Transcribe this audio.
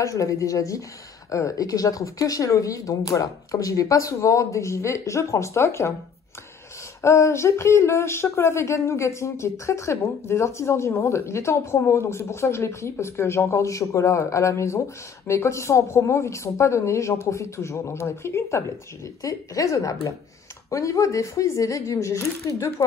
Je vous l'avais déjà dit, et que je la trouve que chez L'Eau Vive. Donc voilà, comme j'y vais pas souvent, dès que j'y vais, je prends le stock. J'ai pris le chocolat vegan Nougatine qui est très très bon, des Artisans du Monde. Il était en promo, donc c'est pour ça que je l'ai pris, parce que j'ai encore du chocolat à la maison. Mais quand ils sont en promo, vu qu'ils sont pas donnés, j'en profite toujours. Donc j'en ai pris une tablette, j'ai été raisonnable. Au niveau des fruits et légumes, j'ai juste pris deux poivrons.